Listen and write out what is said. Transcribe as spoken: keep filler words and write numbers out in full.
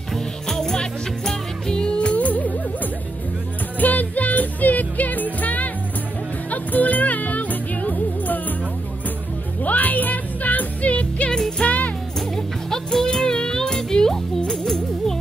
Oh, what you gonna do? 'Cause I'm sick and tired of fooling around with you. Oh, yes, I'm sick and tired of fooling around with you.